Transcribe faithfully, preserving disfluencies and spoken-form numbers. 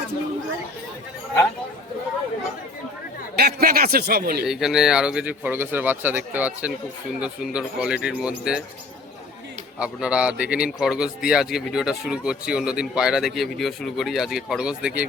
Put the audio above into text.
এক প্যাক আছে সব। এইখানে আরো কিছু খরগোশের বাচ্চা দেখতে পাচ্ছেন, খুব সুন্দর সুন্দর কোয়ালিটির মধ্যে। আপনারা দেখে নিন। খরগোশ দিয়ে আজকে ভিডিওটা শুরু করছি, অন্যদিন পায়রা দেখিয়ে ভিডিও শুরু করি, আজকে খরগোশ দেখিয়ে।